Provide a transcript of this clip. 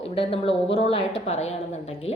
ഇവിടെ നമ്മൾ ഓവറോൾ ആയിട്ട് പറയുകയാണെന്നുണ്ടെങ്കിൽ.